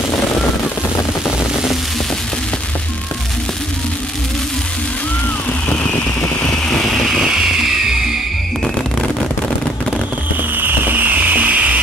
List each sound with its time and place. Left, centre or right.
10.6 s music: right